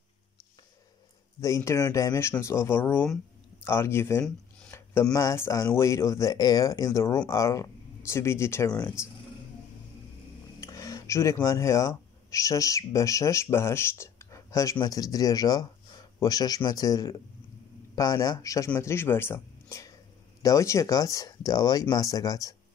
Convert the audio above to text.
The internal dimensions of a room are given. The mass and weight of the air in the room are to be determined. ژوورێکمان هەیە 6 بە 6 بە 8، 8 مەتر درێژە و 6 مەتر پانە، 6 مەتریش بەرزە. داوای چیەکات؟ داوای mass ئەکات.